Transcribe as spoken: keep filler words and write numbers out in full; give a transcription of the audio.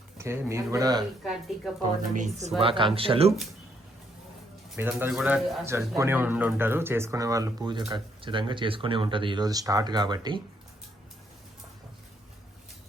Okay, మీరు కూడా కార్తీక పౌర్ణమి శుభాకాంక్షలు. మీరందరూ కూడా జరుపుకునే ఉండి ఉంటారు. చేసుకునే వాళ్ళు పూజ ఖచ్చితంగా చేసుకునే ఉంటుంది. ఈరోజు స్టార్ట్ కాబట్టి.